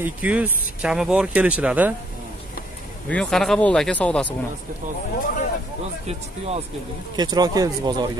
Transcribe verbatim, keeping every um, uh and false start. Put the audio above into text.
Ikki yuz kami bor, kelishiladi. Bugun qanaqa bo'ldi, aka, savdosi buni? O'zi kech chiqdik, hozir keldik. Kechroq keldingiz bozorga.